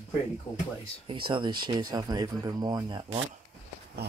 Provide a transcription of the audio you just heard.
Really cool place. You can tell these shoes haven't even been worn yet. What? Oh.